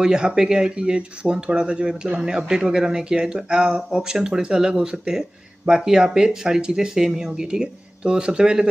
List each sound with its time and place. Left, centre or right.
0.0 s speech: centre